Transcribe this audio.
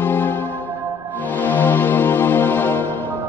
(no speech)